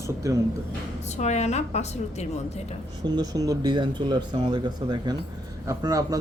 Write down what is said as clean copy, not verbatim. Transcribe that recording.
সত্যির মধ্যে। 6 আনা 5 রতির মধ্যে এটা। সুন্দর সুন্দর ডিজাইন চলে আসছে আমাদের কাছে, দেখেন আপনারা আপনার।